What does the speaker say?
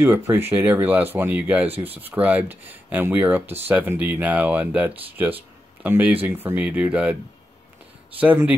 Do appreciate every last one of you guys who subscribed, and we are up to 70 now, and that's just amazing for me, dude. 70